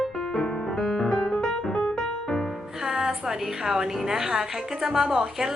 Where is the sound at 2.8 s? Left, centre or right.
Centre.